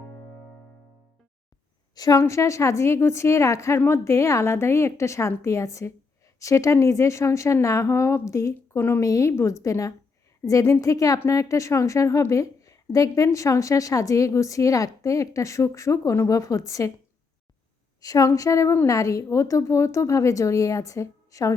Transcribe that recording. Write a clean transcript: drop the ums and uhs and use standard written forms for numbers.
সংসার সাজিয়ে গুছিয়ে রাখার মধ্যে আলাদাই একটা শান্তি আছে, সেটা নিজের সংসার না হওয়া অবধি কোনো মেয়েই বুঝবে না। যেদিন থেকে আপনার একটা সংসার হবে, দেখবেন সংসার সাজিয়ে গুছিয়ে রাখতে একটা সুখ সুখ অনুভব হচ্ছে। সংসার এবং নারী ওতপ্রোতভাবে জড়িয়ে আছে।